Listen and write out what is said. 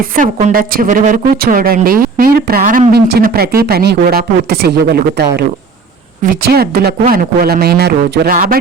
Miss అవ్వకుండా చివరి వరకు చూడండి. మీరు ప్రారంభించిన ప్రతి పని కూడా పూర్తి చెయ్యగలుగుతారు. విద్యార్థులకు అనుకూలమైన రోజు. రాబడి.